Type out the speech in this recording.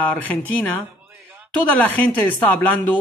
Argentina, toda la gente está hablando.